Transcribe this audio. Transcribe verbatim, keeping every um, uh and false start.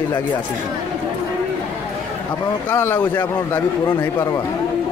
ଲାଗି ଆସିଛି। ଆପଣଙ୍କର କାଣା ଲାଗୁଛେ, ଆପଣଙ୍କର ଦାବି ପୂରଣ ହେଇପାରବା?